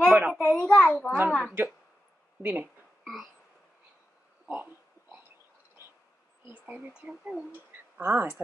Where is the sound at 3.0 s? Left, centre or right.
Centre.